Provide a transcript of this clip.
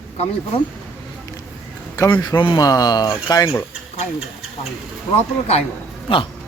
Coming from? Coming from Kayamkulam. Kayamkulam. Proper Kayamkulam. ആ.